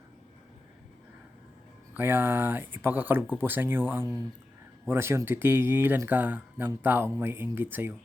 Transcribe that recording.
Kaya ipagkakaloob ko po sa inyo ang orasyon, titigilan ka ng taong may inggit sa iyo.